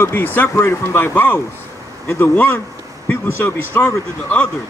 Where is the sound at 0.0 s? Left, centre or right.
Left.